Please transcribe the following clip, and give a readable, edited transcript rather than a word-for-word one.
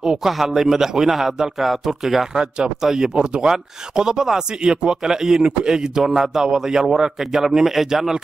Uu ka hadlay madaxweynaha dalka Turkiga Rajab Tayib Erdogan. Qodobadaasi iyo kuwo kale ayaynu ku eegi doonaa, daawadayaal, wararka galabnimo ee.